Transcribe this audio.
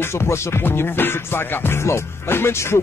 So brush up on your physics, I got flow like menstrual.